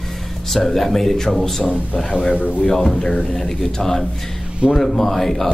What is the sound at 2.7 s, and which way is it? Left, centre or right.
Speech, centre.